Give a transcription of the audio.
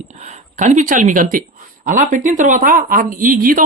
కనిపించాలి మీకు అంతే. అలా పెట్టిన తర్వాత ఈ గీత.